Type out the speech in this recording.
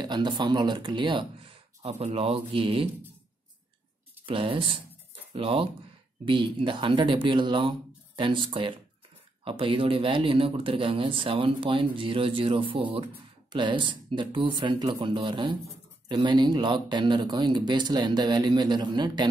அந்த ஃபார்முலாவில் இருக்கு இல்லையா? அப்போ log A plus log B, இந்த 100 எப்படி எழுதலாம்? 10 ஸ்கொயர். அப்போ இதோடைய வேல்யூ என்ன கொடுத்துருக்காங்க? 7.004 ப்ளஸ் இந்த 2 ஃப்ரண்ட்டில் கொண்டு வரேன், ரிமைனிங் லாக் 10 இருக்கும். இங்கே பேஸில் எந்த வேல்யூமே இல்லை அப்படின்னா 10.